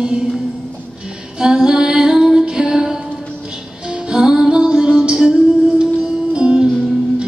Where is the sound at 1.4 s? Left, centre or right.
Centre.